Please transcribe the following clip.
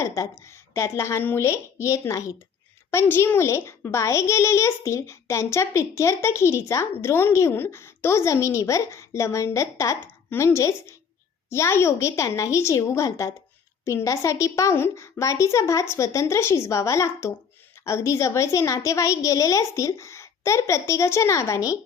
करतात. त्यात लहान मुले येत नाहीत. पण जी मुले बाळे गेलेली असतील त्यांच्या प्रित्यर्थ खिरीचा द्रोण घेऊन तो जमिनीवर लवंडतात, म्हणजेच या योगे त्यांनाही जेवू घालतात. पिंडासाठी पाऊण वाटीचा भात स्वतंत्र शिजवावा लागतो. अगदी जवळचे नातेवाईक गेलेले असतील तर प्रत्येकाच्या नावाने.